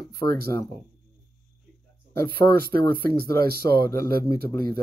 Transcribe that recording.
For example, at first there were things that I saw that led me to believe